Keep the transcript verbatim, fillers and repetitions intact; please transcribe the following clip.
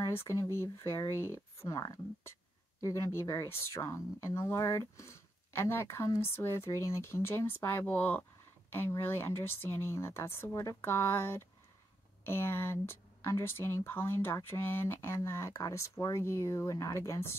Is gonna be very formed. You're gonna be very strong in the Lord. And that comes with reading the King James Bible and really understanding that that's the Word of God, and understanding Pauline doctrine, and that God is for you and not against.